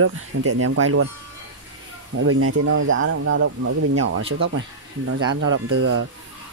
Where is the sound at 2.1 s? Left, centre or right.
Right.